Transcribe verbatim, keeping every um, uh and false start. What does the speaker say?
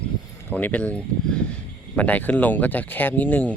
ตรงนี้เป็น บันไดขึ้นลงก็จะแคบนิดนึง